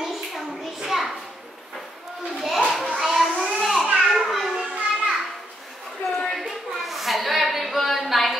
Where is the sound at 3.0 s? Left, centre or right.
Centre.